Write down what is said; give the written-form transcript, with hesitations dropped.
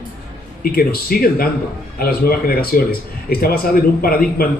Y que nos siguen dando a las nuevas generaciones. Está basada en un paradigma.